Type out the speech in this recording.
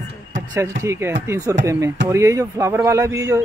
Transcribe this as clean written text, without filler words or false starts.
अच्छा जी, ठीक है, 300 रुपये में। और ये जो फ्लावर वाला भी है जो।